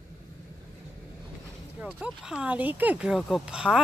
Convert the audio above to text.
Girl, go potty. Good girl, go potty.